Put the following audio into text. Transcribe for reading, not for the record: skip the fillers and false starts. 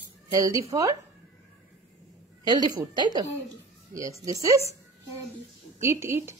Healthy for healthy food, তাই তো? Yes, this is healthy. Eat, eat.